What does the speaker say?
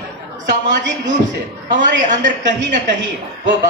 सामाजिक रूप से हमारे अंदर कहीं ना कहीं वो।